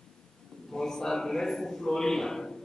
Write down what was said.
Constantinescu Florina.